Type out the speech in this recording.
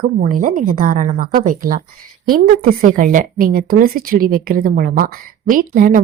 மூலையில நீங்க தாராளமாக வைக்கலாம். இந்த திசைகள்ல நீங்க துளசி செடி வைக்கிறது மூலமா வீட்டில்.